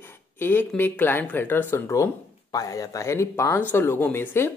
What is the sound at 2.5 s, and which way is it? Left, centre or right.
Speech, left.